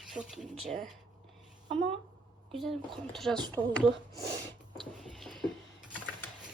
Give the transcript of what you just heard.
Çok ince. Ama güzel bir kontrast oldu.